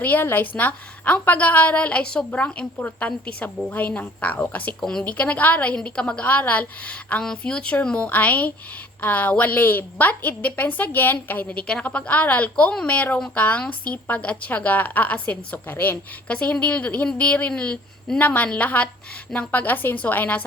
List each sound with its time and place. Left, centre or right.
0.0 s a woman's voice: left
4.8 s a woman's voice: centre